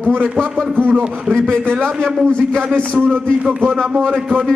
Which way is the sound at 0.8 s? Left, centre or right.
Right.